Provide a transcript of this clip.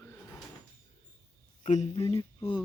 കൺമണിപ്പൂ.